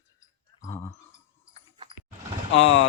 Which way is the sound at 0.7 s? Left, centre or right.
Centre.